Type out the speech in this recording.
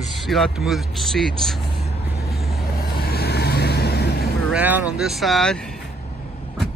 You don't have to move the seats. Coming around on this side.